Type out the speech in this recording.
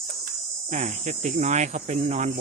เจ้าติ๊กน้อยเขาเป็นนอน